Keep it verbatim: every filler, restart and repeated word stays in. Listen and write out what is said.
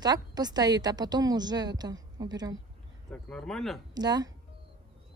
Так постоит, а потом уже это уберем. Так, нормально? Да.